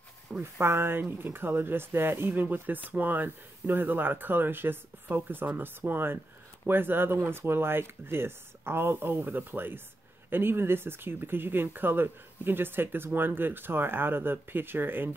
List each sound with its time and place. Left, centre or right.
0.4 s speech: right